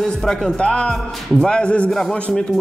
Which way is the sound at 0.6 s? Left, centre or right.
Left.